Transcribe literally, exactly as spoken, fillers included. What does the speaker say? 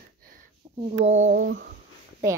Wall.